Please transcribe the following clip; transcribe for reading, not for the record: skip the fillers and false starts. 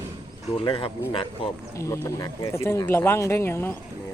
โดนแล้วครับมันหนักพร้อมรถมันหนักไง ก็ถึงระวังเรื่องหยังเนาะ